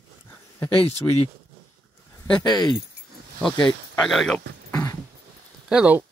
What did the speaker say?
Hey, sweetie. Hey. Okay, I gotta go. Hello.